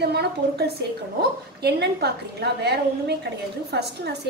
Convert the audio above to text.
விதமான பொருட்கள் சேர்க்கணும். என்னன்னு பார்க்குறீங்களா? வேற ஒன்றுமே கிடையாது. ஃபஸ்ட்டு நான்